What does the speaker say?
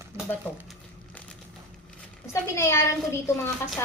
Ano ba to? Basta binayaran ko dito, mga kasari.